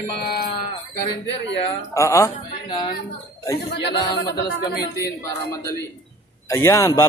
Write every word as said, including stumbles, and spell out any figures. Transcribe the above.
Mga karinderya, Ah, ah. kainan, Ay. Yan ang madalas gamitin para madali. Ayan.